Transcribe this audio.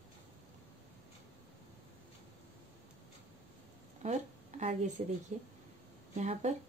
और आगे से देखिए यहाँ पर।